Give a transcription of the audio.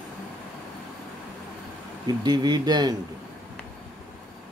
कि डिविडेंड।